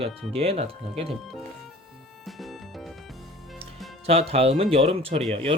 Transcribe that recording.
같은 게 나타나게 됩니다. 자, 다음은 여름철이에요.